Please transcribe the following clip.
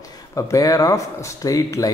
இப்போ pair of straight line.